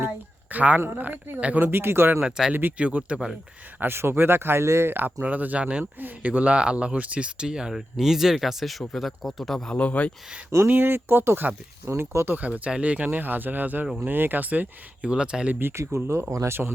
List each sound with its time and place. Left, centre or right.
0.5 s speech: right
2.2 s speech: centre
2.5 s speech: right
2.7 s speech: centre
3.8 s speech: right
5.2 s speech: right
5.8 s a man's voice: right; by 9.7 s centre
9.7 s speech: left
10.7 s speech: right
11.9 s speech: right
12.4 s speech: right
15.1 s speech: centre
15.6 s speech: right
16.5 s speech: right